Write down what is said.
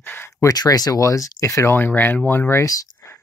which race it was if it only ran one race.